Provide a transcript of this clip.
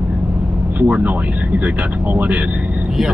For noise. He's like, that's all it is.